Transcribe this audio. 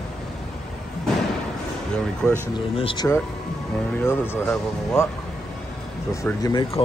If you have any questions on this truck or any others I have on the lot, feel free to give me a call.